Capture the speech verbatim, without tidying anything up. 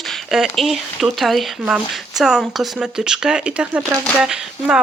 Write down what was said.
E, I tutaj mam całą kosmetyczkę i tak naprawdę mało.